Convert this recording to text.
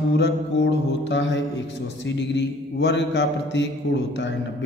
पूरक कोण होता है 180 डिग्री। वर्ग का प्रत्येक कोण होता है 90।